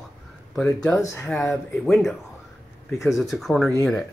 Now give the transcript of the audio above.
But it does have a window because it's a corner unit.